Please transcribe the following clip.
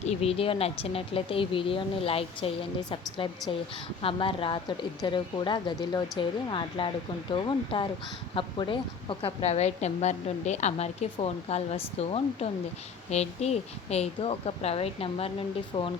ఈ వీడియో నచ్చినట్లయితే ఈ వీడియోని లైక్ చేయండి, సబ్స్క్రైబ్ చేయండి. అమర్ రాథోడ్ ఇద్దరు కూడా గదిలో చేరి మాట్లాడుకుంటూ ఉంటారు. అప్పుడే ఒక ప్రైవేట్ నెంబర్ నుండి అమర్కి ఫోన్ కాల్ వస్తూ ఉంటుంది. ఏంటి, ఏదో ఒక ప్రైవేట్ నెంబర్ నుండి ఫోన్.